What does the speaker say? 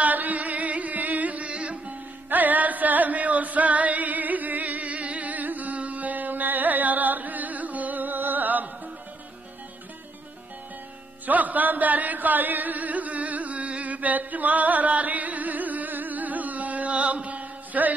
Eğer sevmiyorsan neye yararım? Çoktan beri kaybettim ararım.